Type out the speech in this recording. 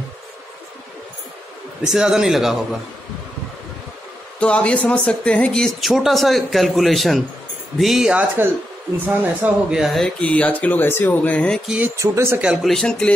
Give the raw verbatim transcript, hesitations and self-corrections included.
इससे ज़्यादा नहीं लगा होगा। तो आप ये समझ सकते हैं कि इस छोटा सा कैलकुलेशन भी आजकल इंसान ऐसा हो गया है कि आज के लोग ऐसे हो गए हैं कि ये छोटे से कैलकुलेशन के लिए।